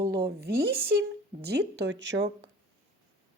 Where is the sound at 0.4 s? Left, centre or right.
Right.